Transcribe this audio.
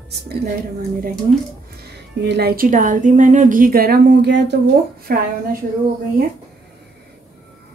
बिस्मिल्लाहिर्रहमानिर्रहीम। ये इलायची डाल दी मैंने और घी गर्म हो गया है तो वो फ्राई होना शुरू हो गई है।